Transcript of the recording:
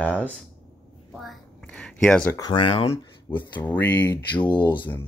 What? He has a crown with 3 jewels in